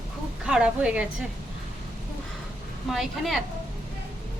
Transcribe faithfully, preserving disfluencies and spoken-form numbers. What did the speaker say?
খুব খারাপ হয়ে গেছে। উফ, মা এখানে।